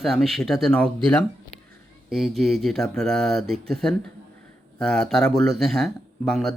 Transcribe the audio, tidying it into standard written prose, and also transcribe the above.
আমি সেটাতে নক দিলাম। এই যে যেটা আপনারা দেখতেছেন, তারা বললো যে হ্যাঁ, বাংলাদেশ।